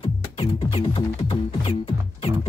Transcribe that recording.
(no speech)